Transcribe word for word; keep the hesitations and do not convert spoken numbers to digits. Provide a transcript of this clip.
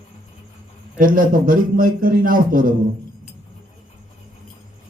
એટલે તો ઘડીકમાં કરીને આવતો રહ્યો.